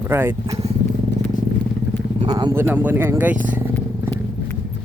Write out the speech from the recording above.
Right. Maambon-ambon ngayon, guys.